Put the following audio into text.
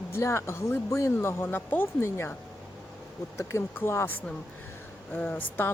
Для глибинного наповнення, от таким класним станом.